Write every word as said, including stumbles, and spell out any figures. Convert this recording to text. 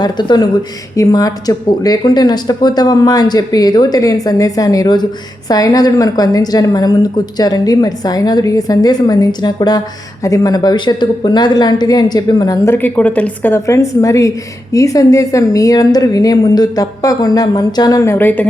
భర్తతో నువ్వు ఈ మాట చెప్పు, లేకుంటే నష్టపోతావమ్మా అని చెప్పి ఏదో తెలియని సందేశాన్ని ఈరోజు సాయినాథుడు మనకు అందించడానికి మన ముందుకు వచ్చారండి. మరి సాయినాథుడు ఏ సందేశం అందించినా కూడా అది మన భవిష్యత్తుకు పునాది లాంటిది అని చెప్పి మనందరికీ కూడా తెలుసు కదా ఫ్రెండ్స్. మరి ఈ సందేశం మీరందరూ వినే ముందు తప్పకుండా మన ఛానల్ని ఎవరైతే